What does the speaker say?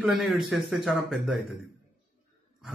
ఇట్లనే ఇడిచేస్తే చాలా పెద్ద అవుతుంది.